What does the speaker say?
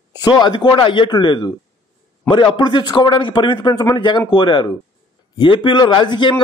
So అది కూడా అయ్యేట్లు లేదు. మరి అప్పులు తెచ్చుకోవడానికి పరిమితి పెంచమని జగన్ కోరారు. ఏపీలో రాజకీయంగా